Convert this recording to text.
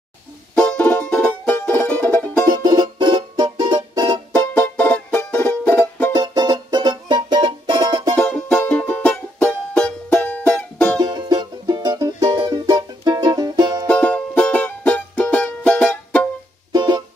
(no speech)